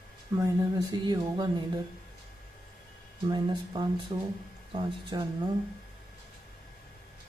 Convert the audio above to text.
Minus वैसे ये होगा नहीं इधर, माइनस 500 5 4 9।